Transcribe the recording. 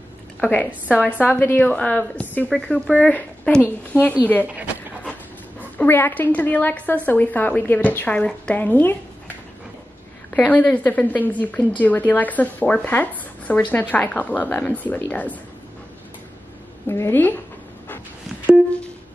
Okay, so I saw a video of Super Cooper, Benny, can't eat it, reacting to the Alexa, so we thought we'd give it a try with Benny. Apparently there's different things you can do with the Alexa for pets, so we're just gonna try a couple of them and see what he does. You ready?